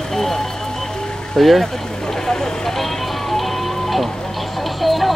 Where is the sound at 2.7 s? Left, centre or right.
Centre.